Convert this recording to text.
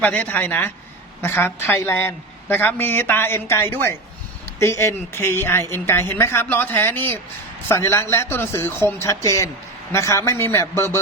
ประเทศไทยนะครับไทยแลนด์นะครับ มีตาเอ็นไกด้วย ENKI เอ็นไกเห็นไหมครับล้อแท้นี่สัญลักษณ์และตัวหนังสือคมชัดเจนนะครับ ไม่มีแบบเบอร์